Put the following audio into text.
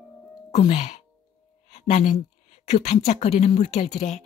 꿈에 나는 그 반짝거리는 물결들에.